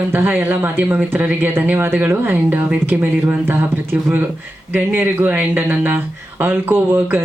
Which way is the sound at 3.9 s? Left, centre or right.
Right.